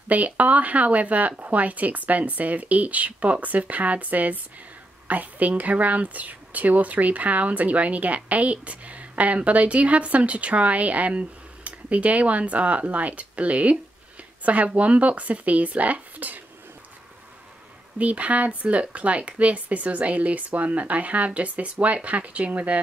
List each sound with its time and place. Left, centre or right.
0.1 s speech: right
17.9 s speech: right